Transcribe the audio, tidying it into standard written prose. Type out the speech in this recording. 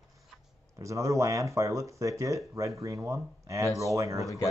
There's another land, Firelit Thicket, red-green one, and Rolling Earthquake.